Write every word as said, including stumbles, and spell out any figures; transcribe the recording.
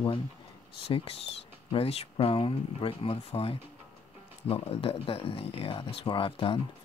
One six reddish brown brick modified. That, that yeah, that's what I've done.